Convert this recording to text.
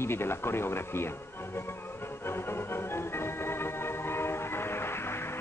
Della coreografia.